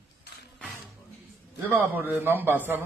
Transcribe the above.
Ife a bụ the number 7.